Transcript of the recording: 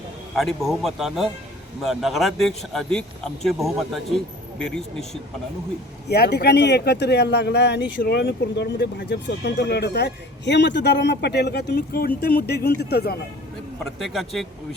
आणि बहुमतानं नगराध्यक्ष अधिक आमचे बहुमताची बेरीज निश्चितपणानं होईल. या ठिकाणी एकत्र यायला लागलाय आणि शिरोळ आणि कुरुंदवाडमध्ये भाजप स्वतंत्र लढत आहे, हे मतदारांना पटेल का? तुम्ही कोणते मुद्दे घेऊन तिथं जाणार? प्रत्येकाचे.